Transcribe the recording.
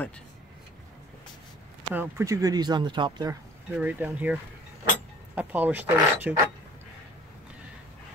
Well, put your goodies on the top there. They're right down here. I polished those too.